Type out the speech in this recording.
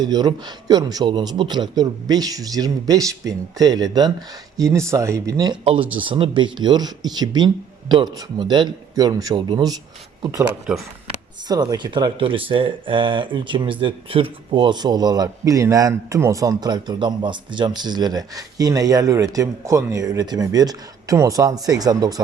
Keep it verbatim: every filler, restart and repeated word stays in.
Bahsediyorum. Görmüş olduğunuz bu traktör beş yüz yirmi beş bin T L'den yeni sahibini, alıcısını bekliyor. iki bin dört model görmüş olduğunuz bu traktör. Sıradaki traktör ise, e, ülkemizde Türk boğası olarak bilinen Tümosan traktörden bahsedeceğim sizlere. Yine yerli üretim, Konya üretimi bir Tümosan seksen doksan.